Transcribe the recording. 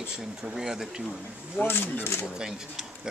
In Korea that do wonderful things.